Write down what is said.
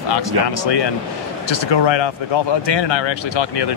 honestly. And just to go right off the golf, Dan and I were actually talking the other